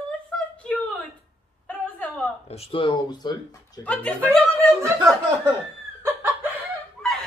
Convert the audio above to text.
So cute! Розево. Е, што е ова уствари? Чекај. Па ти.